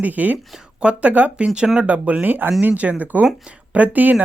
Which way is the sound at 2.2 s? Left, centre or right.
Right.